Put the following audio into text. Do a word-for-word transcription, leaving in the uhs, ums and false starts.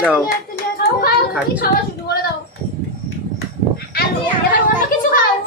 দাও। খাও খাও, তুমি খাওয়া শুরু করে দাও। এবার অন্য কিছু খাও।